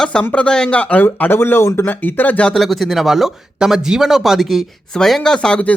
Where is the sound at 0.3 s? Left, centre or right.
Centre.